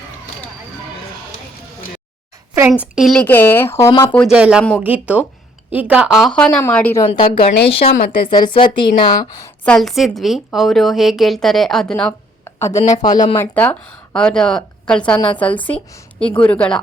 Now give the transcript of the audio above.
Friends, ಇಲ್ಲಿಗೆ ಹೋಮ ಪೂಜೆ ಎಲ್ಲ ಮುಗೀತು. ಈಗ ಆಹ್ವಾನ ಮಾಡಿರುವಂಥ ಗಣೇಶ ಮತ್ತು ಸರಸ್ವತಿನ ಸಲ್ಲಿಸಿದ್ವಿ. ಅವರು ಹೇಗೆ ಹೇಳ್ತಾರೆ ಅದನ್ನೇ ಫಾಲೋ ಮಾಡ್ತಾ ಅವರ ಕಳಸನ ಸಲ್ಲಿಸಿ ಈ ಗುರುಗಳ.